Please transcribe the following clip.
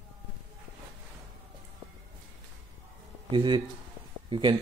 This is it. You can